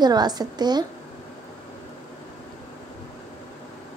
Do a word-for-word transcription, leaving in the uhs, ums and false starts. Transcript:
करवा सकते हैं।